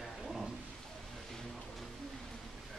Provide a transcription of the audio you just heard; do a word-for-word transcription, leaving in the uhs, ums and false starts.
Um.